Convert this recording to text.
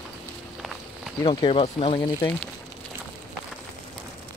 You don't care about smelling anything?